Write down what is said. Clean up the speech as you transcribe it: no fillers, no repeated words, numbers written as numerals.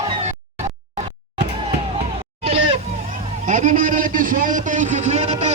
అభిమానులకి స్వాగతం సుస్వాగతం.